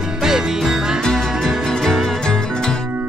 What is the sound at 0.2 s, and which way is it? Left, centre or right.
Music, centre.